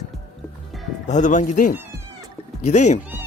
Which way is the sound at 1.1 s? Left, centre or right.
Left.